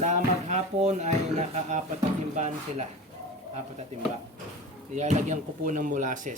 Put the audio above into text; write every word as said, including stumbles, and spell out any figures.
Sa maghapon ay nakaapat na timba na sila. Apat na timba. Ilalagyan ko po ng molasses.